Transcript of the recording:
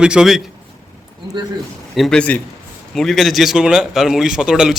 Souvik impressive. মুরগির কাছে জিজ্ঞেস করবো না, কারণ মুরগি 17টা লুচি।